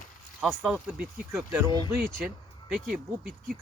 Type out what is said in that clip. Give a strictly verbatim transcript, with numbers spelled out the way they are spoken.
Hastalıklı bitki kökleri olduğu için, peki bu bitki